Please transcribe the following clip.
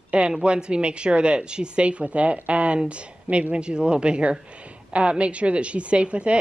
And once we make sure that she's safe with it, and maybe when she's a little bigger, make sure that she's safe with it.